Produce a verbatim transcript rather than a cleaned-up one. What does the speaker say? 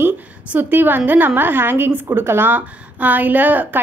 சுற்றி வந்து நம்ம ஹேங்கிங்ஸ் கொடுக்கலாம், இல்லை.